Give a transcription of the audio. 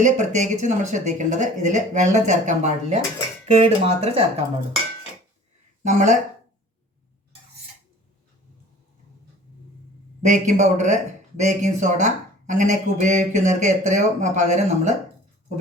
ഇതിൽ പ്രത്യേകിച്ച് നമ്മൾ ശ്രദ്ധിക്കേണ്ടത്, ഇതിൽ വെള്ളം ചേർക്കാൻ പാടില്ല, കേട് മാത്രമേ ചേർക്കാൻ പാടുള്ളൂ. നമ്മൾ baking powder, baking soda അങ്ങനെയൊക്കെ ഉപയോഗിക്കുന്നവർക്ക് എത്രയോ പകരം നമ്മൾ.